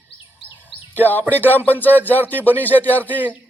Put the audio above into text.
કે આપણી ગ્રામ પંચાયત જ્યારથી બની છે ત્યારથી.